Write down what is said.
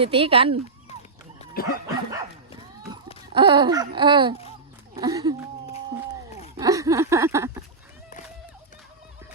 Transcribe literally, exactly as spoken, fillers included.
สิตีกัน เออ เออ